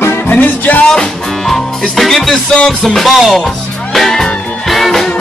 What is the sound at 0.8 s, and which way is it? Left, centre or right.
Music, centre.